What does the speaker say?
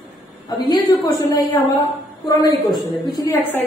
अब ये जो क्वेश्चन है ये हमारा पुराना ही क्वेश्चन है, पिछली एक्सरसाइज।